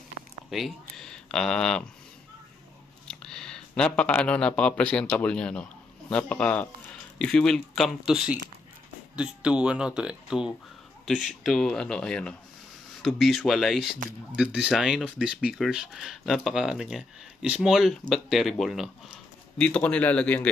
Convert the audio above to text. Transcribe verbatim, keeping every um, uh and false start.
Okay? Ah, uh, napaka ano, napaka presentable niya, no. Napaka, if you will come to see to, to ano to to to, to ano, ayan, no, to visualize the, the design of the speakers, napaka ano niya, small but terrible, no. Dito ko nilalagay ang